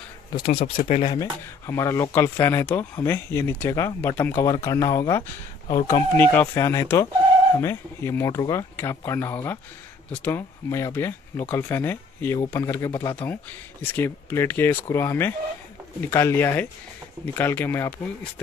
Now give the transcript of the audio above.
दोस्तों सबसे पहले हमें हमारा लोकल फ़ैन है तो हमें ये नीचे का बटन कवर करना होगा और कंपनी का फ़ैन है तो हमें ये मोटर का कैप करना होगा। दोस्तों मैं अब ये लोकल फ़ैन है ये ओपन करके बतलाता हूँ। इसके प्लेट के स्क्रू हमें निकाल लिया है। निकाल के मैं आपको इस